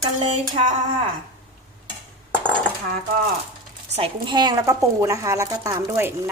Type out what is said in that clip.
กันเลยค่ะ นะคะก็ใส่กุ้งแห้งแล้วก็ปูนะคะ แล้วก็ตามด้วย